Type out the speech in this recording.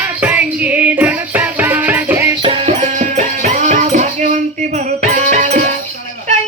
ತಂಗಿ ನಗತ ಬಾಳಬೇಕ. ಆ ಭಾಗ್ಯವಂತಿ ಬರುತ್ತಾಳ.